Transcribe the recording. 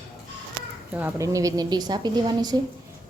તો આપણે નિવેદની ડીશ આપી દેવાની છે.